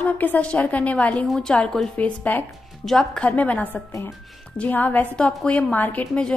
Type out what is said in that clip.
मैं आपके साथ शेयर करने वाली हूँ charcoal face pack जो आप घर में बना सकते हैं। जी हाँ, वैसे तो आपको ये मार्केट में जो